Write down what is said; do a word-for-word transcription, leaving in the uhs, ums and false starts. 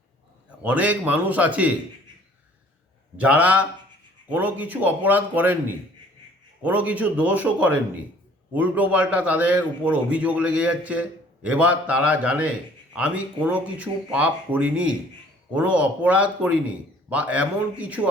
অনেক মানুষ আছে যারা কোনো কিছু অপরাধ করেননি, কোনো কিছু দোষও করেননি, উল্টোপাল্টা তাদের উপর অভিযোগ লেগে যাচ্ছে। এবার তারা জানে আমি কোনো কিছু পাপ করিনি, কোনো অপরাধ করিনি বা এমন কিছু।